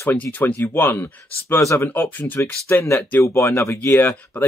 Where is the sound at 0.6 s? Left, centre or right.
Left.